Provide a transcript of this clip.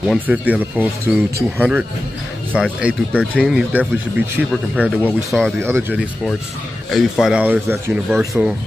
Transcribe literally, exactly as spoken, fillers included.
one fifty as opposed to two hundred. Size eight through thirteen. These definitely should be cheaper compared to what we saw at the other J D Sports. eighty-five dollars, that's universal.